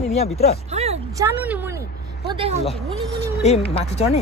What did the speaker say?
यहाँभित्र? होइन, जानु नि मुनि, म देखाउँछु। मुनि मुनि मुनि। ए, माथि चढ्ने?